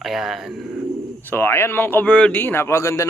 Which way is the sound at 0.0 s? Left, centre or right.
Centre.